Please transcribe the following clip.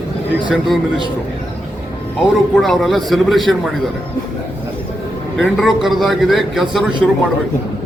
ಈಗ central minister ಅವರು ಕೂಡ ಅವರೆಲ್ಲ ಸೆಲೆಬ್ರೇಷನ್ ಮಾಡಿದ್ದಾರೆ. ಟೆಂಡರು ಕರೆದಾಗಿದೆ, ಕೆಲಸನೂ ಶುರು ಮಾಡಬೇಕು.